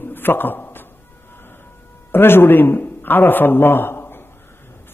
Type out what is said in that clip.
فقط، رجل عرف الله.